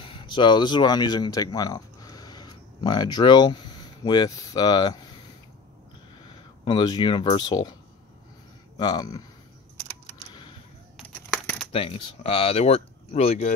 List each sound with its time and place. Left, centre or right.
0.0 s speech: left
6.6 s speech: centre
8.7 s speech: centre
11.3 s a sound: centre
11.7 s speech: left